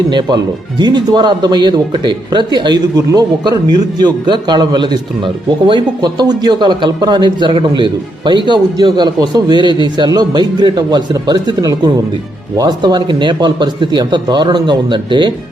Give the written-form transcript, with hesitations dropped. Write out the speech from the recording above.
నేపాల్లో. దీని ద్వారా అర్థమయ్యేది ఒక్కటే, ప్రతి ఐదుగురిలో ఒకరు నిరుద్యోగిగా కాలం వెల్లదీస్తున్నారు. ఒకవైపు కొత్త ఉద్యోగాల కల్పన అనేది జరగడం లేదు, పైగా ఉద్యోగాల కోసం వేరే దేశాల్లో మైగ్రేట్ అవ్వాల్సిన పరిస్థితి నెలకొని ఉంది. వాస్తవానికి నేపాల్ పరిస్థితి ఎంత దారుణంగా ఉందంటే,